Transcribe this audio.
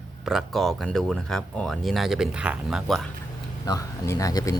ประกอบกันดูนะครับอ๋ออันนี้น่าจะเป็นฐานมากกว่า เนาะอันนี้น่าจะเป็น